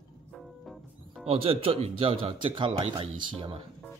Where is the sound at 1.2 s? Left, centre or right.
Right.